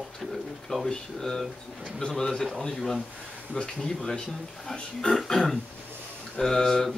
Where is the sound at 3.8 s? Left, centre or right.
Centre.